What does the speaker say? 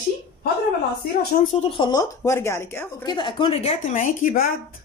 هضرب العصير عشان صوت الخلاط وارجع لك. وبكده أكون رجعت معاكي بعد.